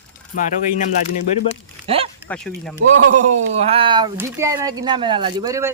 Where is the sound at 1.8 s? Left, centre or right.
Centre.